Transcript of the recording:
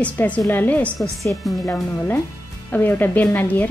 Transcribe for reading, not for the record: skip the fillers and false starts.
स्प्याचुलाले यसको सेप मिलाउनु होला। अब एउटा बेलना लिएर।